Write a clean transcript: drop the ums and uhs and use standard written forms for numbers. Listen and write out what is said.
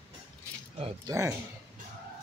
Oh, damn.